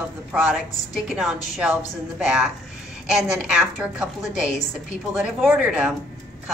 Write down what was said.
Of the product, stick it on shelves in the back, and then after a couple of days, the people that have ordered them